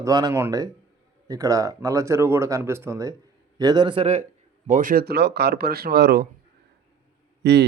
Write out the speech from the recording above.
అధ్వానంగా ఉంది. ఇక్కడ నల్ల చెరువు కూడా కనిపిస్తుంది. ఏదైనా సరే భవిష్యత్తులో కార్పొరేషన్ వారు ఈ.